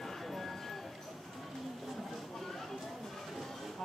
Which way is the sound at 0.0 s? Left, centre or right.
Centre.